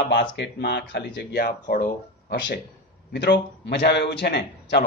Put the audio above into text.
બાસ્કેટમાં ખાલી જગ્યા ફળો હશે. મિત્રો, મજા આવે એવું છે ને? ચાલો.